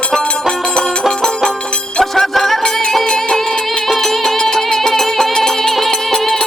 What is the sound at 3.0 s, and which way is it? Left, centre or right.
Music, left.